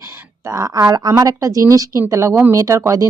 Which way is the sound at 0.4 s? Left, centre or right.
Right.